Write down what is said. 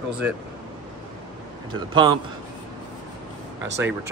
It into the pump. I say